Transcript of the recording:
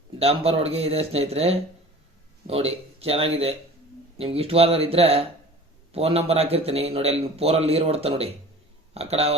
ಡಾಂಬರ್ ರೋಡ್ಗೆ ಇದೆ ಸ್ನೇಹಿತರೆ. ನೋಡಿ, ಚೆನ್ನಾಗಿದೆ. ನಿಮ್ಗೆ ಇಷ್ಟವಾದವ್ರು ಇದ್ದರೆ ಫೋನ್ ನಂಬರ್ ಹಾಕಿರ್ತೀನಿ ನೋಡಿ. ಅಲ್ಲಿ ಪೋರಲ್ಲಿ ನೀರು ಓಡ್ತಾ ನೋಡಿ ಆ ಕಡೆ.